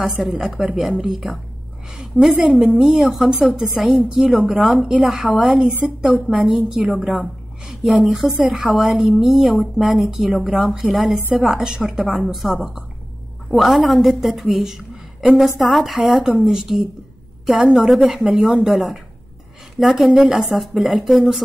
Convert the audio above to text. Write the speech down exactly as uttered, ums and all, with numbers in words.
الخاسر الأكبر بأمريكا. نزل من مية وخمسة وتسعين كيلو جرام إلى حوالي ستة وثمانين كيلو جرام، يعني خسر حوالي مية وثمانية كيلو جرام خلال السبع أشهر تبع المسابقة. وقال عند التتويج إنه استعاد حياته من جديد كأنه ربح مليون دولار، لكن للأسف بالألفين.